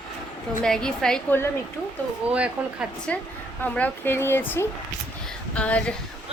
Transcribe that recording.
তো Maggi fry করলাম একটু, তো ও এখন খাচ্ছে, আমরাও খেয়ে নিয়েছি। আর